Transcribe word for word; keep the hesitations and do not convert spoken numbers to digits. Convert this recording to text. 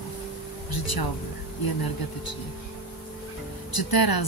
Życiowych i energetycznych. Czy teraz